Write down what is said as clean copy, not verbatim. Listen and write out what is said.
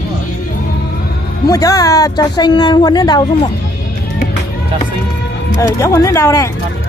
Mua cho trà xanh hoa nước đầu không ạ? Trà xanh. Cho hoa nước đầu này.